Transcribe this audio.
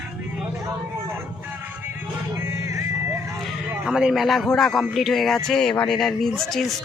আমাদের মেলা ঘোরা কমপ্লিট হয়ে গেছে। এবার এরা রিলস টিলস।